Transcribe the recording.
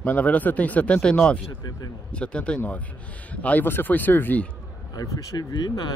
Mas na verdade você tem 79? 79. 79. Aí você foi servir. Aí fui servir na